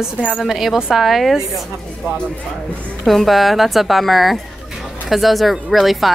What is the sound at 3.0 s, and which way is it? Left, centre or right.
A woman's voice, centre.